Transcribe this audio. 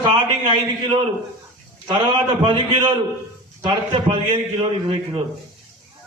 Starting 5 కిలోలు, తర్వాత 10 కిలోలు, తర్వాత 15 కిలోలు, 20 కిలోలు.